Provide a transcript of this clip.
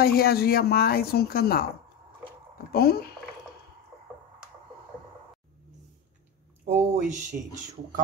Vai reagir a mais um canal, tá bom? Oi, gente, o